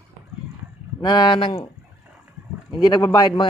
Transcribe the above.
Na nang hindi nagbabayad mga.